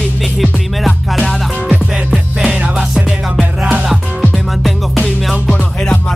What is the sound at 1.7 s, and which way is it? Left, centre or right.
Music, centre.